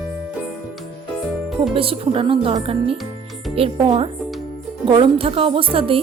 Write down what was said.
খুব বেশি ফোটানোর দরকার নেই। এরপর গরম থাকা অবস্থাতেই।